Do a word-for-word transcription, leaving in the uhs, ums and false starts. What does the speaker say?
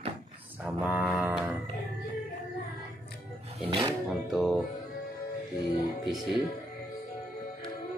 Sama ini untuk di P C.